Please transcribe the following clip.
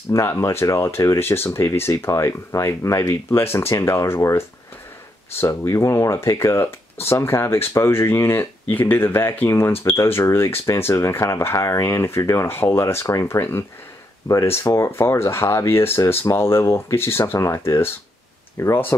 Not much at all to it. It's just some PVC pipe, like maybe less than $10 worth. So you're going to want to pick up some kind of exposure unit. You can do the vacuum ones, but those are really expensive and kind of a higher end if you're doing a whole lot of screen printing. But as far as a hobbyist at a small level, get you something like this. You're also